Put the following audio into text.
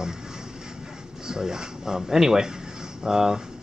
So yeah. Anyway,